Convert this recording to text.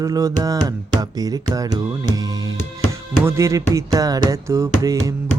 দান পাপের কারণে। মোদের পিতার এত প্রেম।